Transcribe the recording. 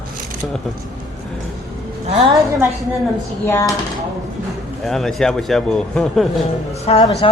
아주 맛있는 음식이야. Ayan, shabu-shabu. 샤브.